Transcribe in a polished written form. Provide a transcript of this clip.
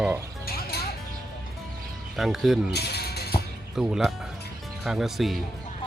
ตั้งขึ้น ตู้ละ ข้างละ4